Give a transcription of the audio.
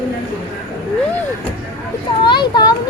นี่พี่จอยตาม